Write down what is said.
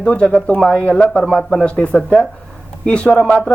ಜಗತ್ತು ಮಾಯೆಯಲ್ಲ, ಪರಮಾತ್ಮನಷ್ಟೇ ಸತ್ಯ. ಈಶ್ವರ ಮಾತ್ರ.